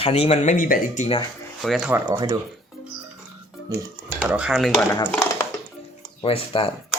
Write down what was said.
คันนี้มันไม่มีแบตจริงๆนะ ผมจะถอดออกให้ดู นี่ถอดออกข้างหนึงก่อนนะครับ ไว้สตาร์ท